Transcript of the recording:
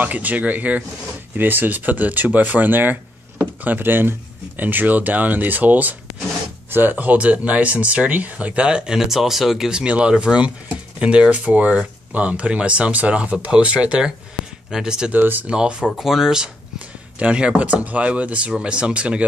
Pocket jig right here. You basically just put the 2x4 in there, clamp it in, and drill down in these holes. So that holds it nice and sturdy like that, and it's also gives me a lot of room in there for putting my sump, so I don't have a post right there. And I just did those in all four corners. Down here I put some plywood. This is where my sump's going to go.